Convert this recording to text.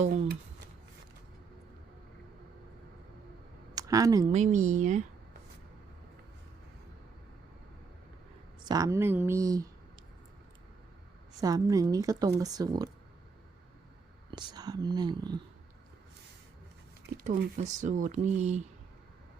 รง51ไม่มีนะ31มี31นี้ก็ตรงกับสูตร31ที่ตรงกับสูตรมี